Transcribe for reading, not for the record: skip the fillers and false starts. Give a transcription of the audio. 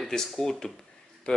It is good to